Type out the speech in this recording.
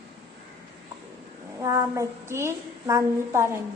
അമ്മയ്ക്ക് നന്ദി പറഞ്ഞു.